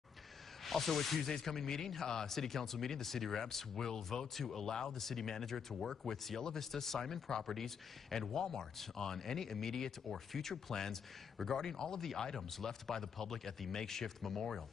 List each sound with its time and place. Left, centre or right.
0.7 s speech: centre
4.6 s speech: left
4.9 s speech: centre
12.4 s speech: centre